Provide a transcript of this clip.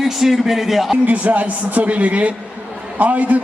Büyükşehir Belediye en güzel storyleri Aydın.